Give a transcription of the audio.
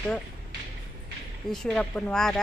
ಈಶ್ವರಪ್ಪನ ವಾರ.